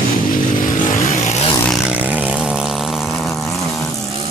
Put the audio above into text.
(no speech)